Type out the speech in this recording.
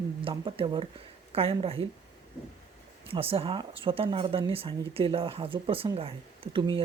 दाम्पत्यावर कायम राहील, असं हा स्वतः नारदांनी सांगितलेला हा जो प्रसंग आहे. तर तुम्ही.